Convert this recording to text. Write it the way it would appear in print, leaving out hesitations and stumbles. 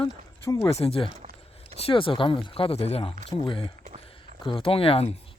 중국에서 이제 쉬어서 가면 가도 되잖아. 중국에 그 동해안.